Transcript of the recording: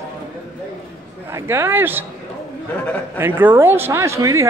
Hi, guys. And girls. Hi, sweetie.